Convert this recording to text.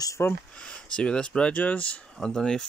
From. See where this bridge is? Underneath.